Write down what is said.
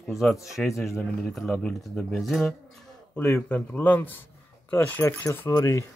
Scuzați, 60 de ml la 2 litri de benzină, uleiul pentru lanț, ca și accesorii.